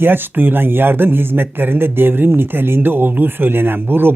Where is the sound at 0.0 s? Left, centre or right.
Right.